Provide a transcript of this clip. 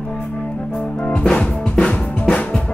(no speech)